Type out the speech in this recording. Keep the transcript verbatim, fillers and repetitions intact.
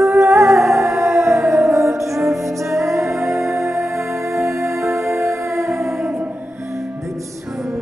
Forever drifting between.